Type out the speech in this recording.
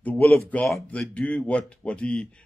the will of God. They do what He